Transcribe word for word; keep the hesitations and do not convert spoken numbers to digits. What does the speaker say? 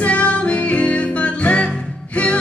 Tell me if I'd let him.